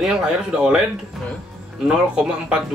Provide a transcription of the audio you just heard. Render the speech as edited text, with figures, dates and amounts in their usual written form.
Ini yang layar sudah OLED, 0,42.